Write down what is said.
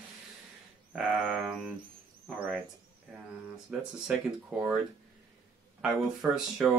Alright, so that's the second chord. I will first show